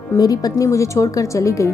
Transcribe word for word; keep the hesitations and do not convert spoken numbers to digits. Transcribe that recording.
मेरी पत्नी मुझे छोड़कर चली गई।